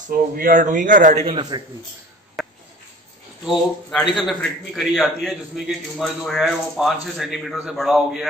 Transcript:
So we are doing a radical nephrectomy. तो radical nephrectomy करी जाती है जिसमें कि ट्यूमर जो है वो 5-6 सेंटीमीटर से बड़ा हो गया।